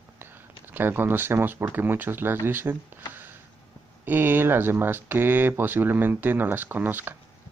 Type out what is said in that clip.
Las que conocemos porque muchos las dicen y las demás que posiblemente no las conozcan.